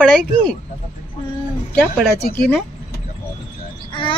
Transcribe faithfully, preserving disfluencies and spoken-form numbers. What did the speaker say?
पढ़ाई की? क्या पढ़ा चिकी ने?